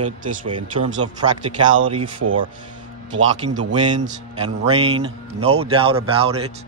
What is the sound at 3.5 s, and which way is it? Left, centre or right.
Speech, centre.